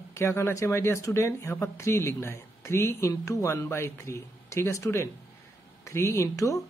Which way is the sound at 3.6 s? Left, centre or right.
Left.